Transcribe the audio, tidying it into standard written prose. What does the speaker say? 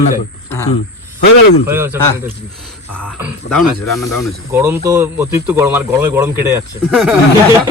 হয়ে গেল কিন্তু। হয়ে গেছে। দারুণ হয়েছে রান্না, দারুণ হয়েছে। গরম তো অতিরিক্ত গরম, আর গরমে গরম কেটে যাচ্ছে।